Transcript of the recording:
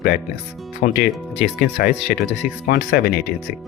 Brightness. ফোনটির যে screen size সেটা হচ্ছে 6.78 ইঞ্চি।